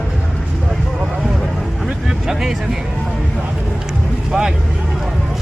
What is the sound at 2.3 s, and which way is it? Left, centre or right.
Speech, centre.